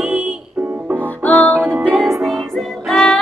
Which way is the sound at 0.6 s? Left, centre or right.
Right.